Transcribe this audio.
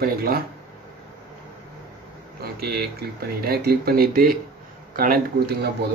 பண்ணிக்கலாம். Okay, click பண்ணிட்டேன். Click பண்ணிவிட்டு கனெக்ட் கொடுத்தீங்கன்னா போதும்.